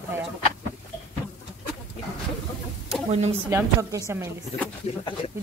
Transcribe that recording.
Burnumu siliyorum. Çok yaşa Melis.